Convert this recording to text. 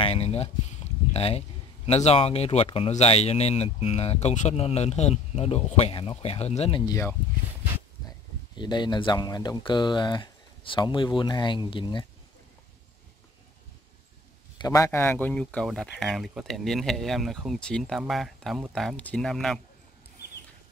Này nữa. Đấy, nó do cái ruột của nó dày cho nên là công suất nó lớn hơn, nó độ khỏe nó khỏe hơn rất là nhiều. Đấy. Thì đây là dòng động cơ 60V 2000 nhé. Các bác có nhu cầu đặt hàng thì có thể liên hệ em là 0983 818 955.